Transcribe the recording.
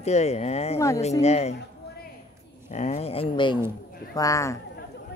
Tươi đấy, anh Bình đây. Đấy, anh Bình, chị Khoa.